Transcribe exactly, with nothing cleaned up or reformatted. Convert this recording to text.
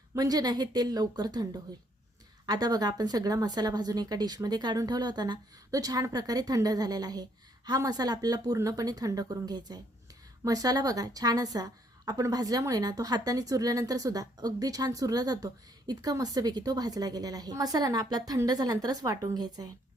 म्हणजे ना हे तेल लवकर थंड होईल. आता बघा, आपण सगळा मसाला भाजून एका डिशमध्ये काढून ठेवला होता ना, तो छान प्रकारे थंड झालेला आहे. हा मसाला आपल्याला पूर्णपणे थंड करून घ्यायचा आहे. मसाला बघा छान असा आपण भाजल्यामुळे ना तो हाताने चुरल्यानंतर सुद्धा अगदी छान चुरला जातो, इतका मस्तपैकी तो भाजला गेलेला आहे. मसाला ना आपला थंड झाल्यानंतरच वाटून घ्यायचा आहे.